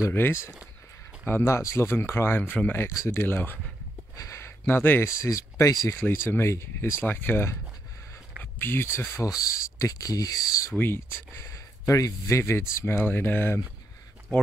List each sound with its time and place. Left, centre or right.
0.1 s speech: left
2.8 s speech: left
4.2 s a sound: left
5.1 s speech: left
5.9 s speech: left
8.5 s speech: left
9.8 s speech: left
10.8 s speech: left
11.4 s speech: left